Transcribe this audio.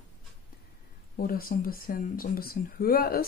Wo das so ein bisschen höher ist.